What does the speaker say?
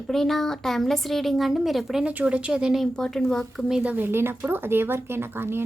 ఎప్పుడైనా timeless reading అంటే మీరు ఎప్పుడైనా చూడొచ్చు, ఏదైనా ఇంపార్టెంట్ వర్క్ మీద వెళ్ళినప్పుడు, అది ఏ వర్క్ అయినా కానీ.